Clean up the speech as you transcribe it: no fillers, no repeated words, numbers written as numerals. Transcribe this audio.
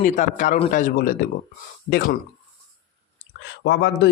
তার কারণটা আজ বলে দেব। দেখুন, অবাধ্য।